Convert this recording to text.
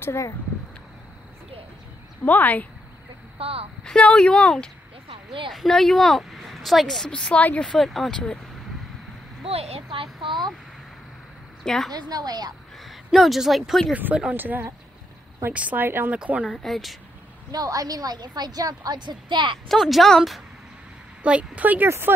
To there. Scared. Why? Freaking fall. No, you won't. Yes, I will. No, you won't. Just like slide your foot onto it. Boy, if I fall, Yeah. there's no way out. No, just like put your foot onto that. Like slide on the corner edge. No, I mean like if I jump onto that. Don't jump. Like put your foot.